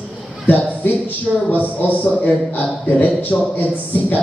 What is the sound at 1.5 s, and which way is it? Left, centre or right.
Speech, left.